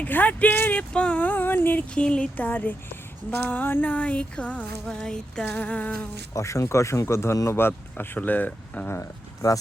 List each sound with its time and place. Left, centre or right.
0.0 s speech: left
2.0 s speech: centre
3.2 s music: left
6.3 s speech: left
7.9 s speech: left
8.9 s speech: left